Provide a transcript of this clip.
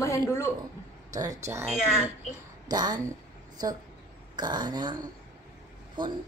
Yang dulu. Terjadi dan sekarang pun.